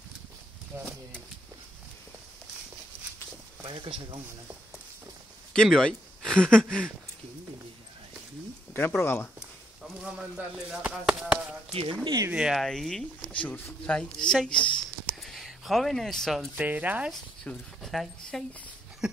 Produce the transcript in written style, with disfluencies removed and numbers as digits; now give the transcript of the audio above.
Vaya que será un galán. ¿Quién vio ahí? ¿Quién vive ahí? Gran programa. Vamos a mandarle la casa. ¿Quién vive ahí? Surfside 6. Jóvenes solteras, Surfside 6.